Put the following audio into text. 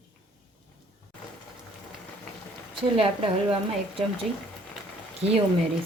છેલ્લે આપણે હલવામાં 1 ચમચી ઘી ઉમેરીશું.